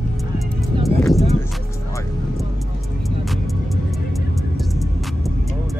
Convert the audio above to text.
This is fire.